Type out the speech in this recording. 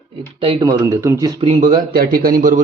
एक टाईट मारून द्या. तुमची स्प्रिंग बघा त्या ठिकाणी बरोबर.